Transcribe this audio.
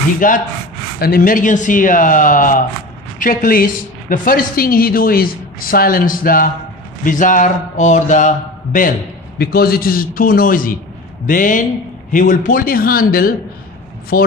He got an emergency checklist. The first thing he do is silence the buzzer or the bell because it is too noisy. Then he will pull the handle for